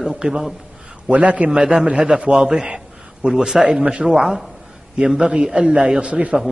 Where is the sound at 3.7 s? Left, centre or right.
Right.